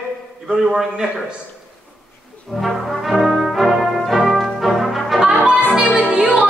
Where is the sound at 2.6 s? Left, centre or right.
Centre.